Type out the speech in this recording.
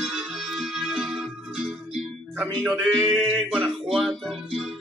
Camino de Guanajuato.